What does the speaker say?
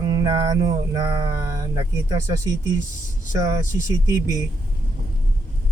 Na ano na nakita sa CCTV.